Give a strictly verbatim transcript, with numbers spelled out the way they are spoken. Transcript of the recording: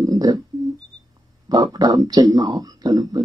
ដែលបើកដើមចេញមក។